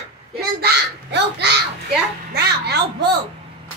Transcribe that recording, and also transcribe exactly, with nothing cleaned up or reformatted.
Me dá, eu quero. Quer? Não, eu vou.